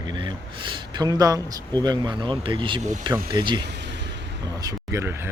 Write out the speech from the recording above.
평당 500만원 125평 대지 소개를 해.